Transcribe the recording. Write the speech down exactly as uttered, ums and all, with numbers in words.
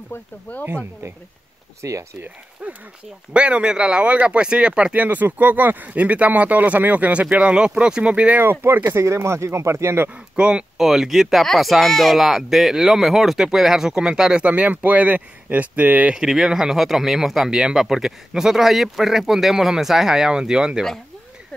Puesto fuego para que no Gente. Sí, así es. Bueno, mientras la Olga pues sigue partiendo sus cocos, invitamos a todos los amigos que no se pierdan los próximos videos, porque seguiremos aquí compartiendo con Olguita, pasándola de lo mejor. Usted puede dejar sus comentarios también, puede este, escribirnos a nosotros mismos también, va, porque nosotros allí pues respondemos los mensajes allá donde, donde va.